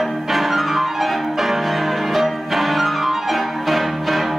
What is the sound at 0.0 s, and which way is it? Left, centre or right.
Music, centre.